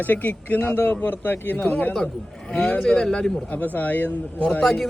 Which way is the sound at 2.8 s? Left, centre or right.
Centre.